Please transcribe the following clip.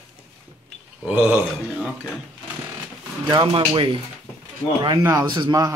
Whoa. Yeah, okay. Get out of my way. What? Right now, this is my house.